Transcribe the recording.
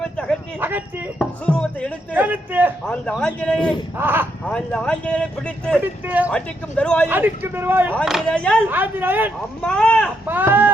அகற்றி அகற்றி சுரூபத்தை எடுத்து எடுத்து அந்த ஆஞ்சநேயை பிடித்து பிடித்து அடிக்கும் தருவாயில் அடிக்கும் தருவாயில் ஆஞ்சநேயன் ஆஞ்சநேயன் அம்மா அம்மா.